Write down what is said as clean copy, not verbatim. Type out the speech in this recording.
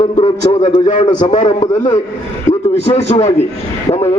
ಸ್ವಾತಂತ್ರ್ಯೋತ್ಸವದ ಧ್ವಜಾರೋಹಣ ಸಮಾರಂಭದಲ್ಲಿ ಇವತ್ತು ವಿಶೇಷವಾಗಿ ನಮ್ಮ.